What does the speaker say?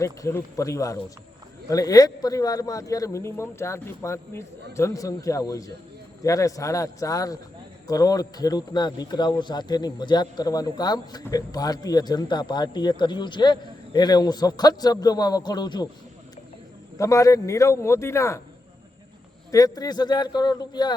ખેડૂત પરિવારો છે અને એક પરિવારમાં અત્યારે મિનિમમ 4થી 5ની જનસંખ્યા હોય છે, ત્યારે 4.5 કરોડ ખેડૂતના દીકરાઓ સાથેની મજાક કરવાનું કામ એ ભારતીય જનતા પાર્ટીએ કર્યું છે. એને હું સખત શબ્દોમાં વખોડું છું. તમારે નીરવ મોદીના 33,000 કરોડ રૂપિયા.